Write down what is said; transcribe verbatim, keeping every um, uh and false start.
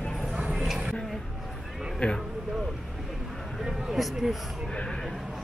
Yeah. What's this?